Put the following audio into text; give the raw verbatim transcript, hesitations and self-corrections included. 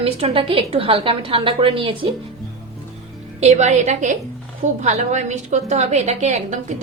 মিশ্রণটাকে একটু হালকা আমি ঠান্ডা করে নিয়েছি। এবার এটাকে খুব ভালোভাবে মিক্সড করতে হবে। এটাকে একদম কিন্তু।